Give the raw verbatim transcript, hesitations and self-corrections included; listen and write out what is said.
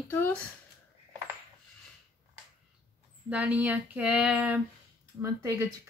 Da linha que é manteiga de